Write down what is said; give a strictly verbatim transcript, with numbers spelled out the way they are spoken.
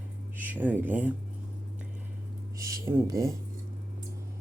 Şöyle. Şimdi.